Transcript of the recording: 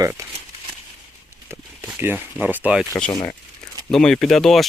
Такі наростають качани. Думаю, піде дощ.